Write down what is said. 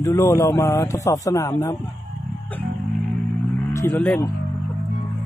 ดูโรเรามาทดสอบสนามนะครับ ขี่รถเล่น